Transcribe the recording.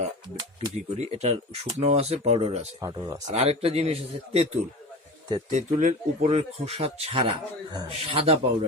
বিক্রি করি। এটা শুকনো আছে, পাউডার আছে। পাউডার আছে। আর আরেকটা জিনিস আছে তেঁতুল। তেঁতুলের উপরের খোসা ছাড়া সাদা পাউডার।